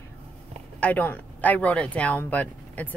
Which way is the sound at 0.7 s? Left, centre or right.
Left.